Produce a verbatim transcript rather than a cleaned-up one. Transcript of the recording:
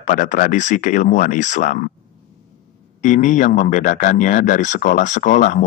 Pada tradisi keilmuan Islam. Ini yang membedakannya dari sekolah-sekolah.